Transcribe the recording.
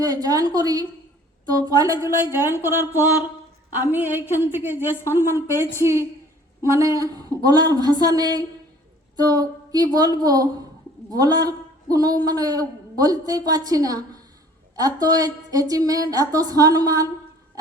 Join করি। তো 1 July join করার পর আমি এইখান থেকে যে সম্মান পেয়েছি, মানে বলার ভাষা নেই। তো কি বলবো, বলার কোনো মানে বলতেই পারছি না। এত অ্যাচিভমেন্ট, এত সম্মান।